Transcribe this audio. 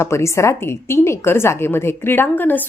परिसरातील 3 एकर जागेमध्ये क्रीडांगण.